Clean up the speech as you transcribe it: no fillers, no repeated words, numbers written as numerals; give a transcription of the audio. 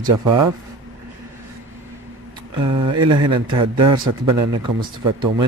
الجفاف. إلى هنا انتهى الدرس، أتمنى أنكم استفدتم.